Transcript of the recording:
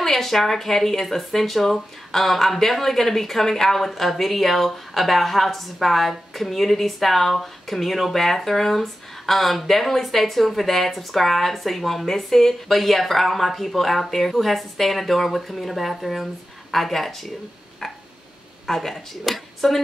A shower caddy is essential. I'm definitely going to be coming out with a video about how to survive community style communal bathrooms. Definitely stay tuned for that. Subscribe so you won't miss it. But yeah, for all my people out there who has to stay in a dorm with communal bathrooms, I got you. I got you. So the